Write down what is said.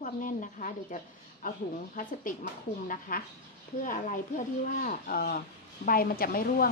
ควบแน่นนะคะ เดี๋ยวจะเอาถุงพลาสติกมาคลุมนะคะ เพื่ออะไรเพื่อที่ว่า ใบมันจะไม่ร่วง